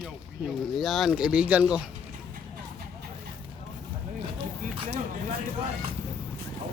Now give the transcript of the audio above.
Yan, kaibigan ko.